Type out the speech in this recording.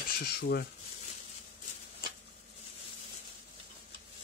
Przyszły.